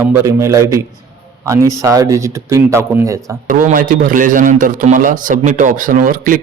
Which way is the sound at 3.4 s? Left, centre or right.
Right.